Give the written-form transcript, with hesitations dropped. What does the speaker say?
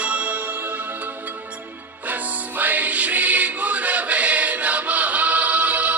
तस्मै श्री गुरवे नमः.